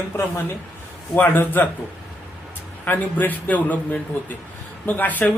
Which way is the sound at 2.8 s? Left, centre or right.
Left.